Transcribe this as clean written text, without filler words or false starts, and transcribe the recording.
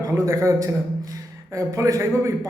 ভালো দেখা যাচ্ছে না। ফলে স্বাভাবিকভাবেই।